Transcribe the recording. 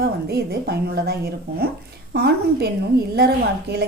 வந்து இது பயனுள்ளதாக இருக்கும். ஆணும் பெண்ணும் இல்லற வாழ்க்கையில்.